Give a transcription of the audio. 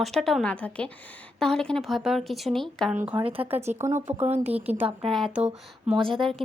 মশলাটাও না থাকে, তাহলে এখানে ভয় পাওয়ার কিছু নেই, কারণ ঘরে থাকা যে কোনো উপকরণ দিয়ে কিন্তু আপনারা এত মজাদার।